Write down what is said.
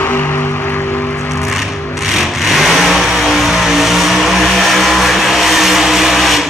(no speech)